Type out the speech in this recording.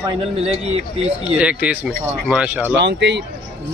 Final मिलेगी 1.30 की। 1.30 में। हाँ। माशाअल्लाह। मांगते ही।